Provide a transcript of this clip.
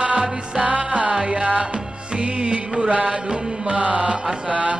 Bisaya, siguradong maasahan.